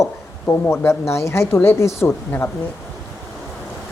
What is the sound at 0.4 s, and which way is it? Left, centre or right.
Speech, left.